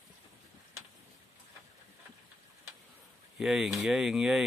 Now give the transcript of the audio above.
Yaying, yaying, yaying.